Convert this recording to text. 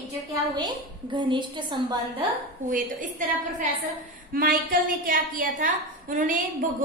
जो क्या हुए, घनिष्ठ संबंध हुए। तो इस तरह प्रोफेसर माइकल ने क्या किया था, उन्होंने।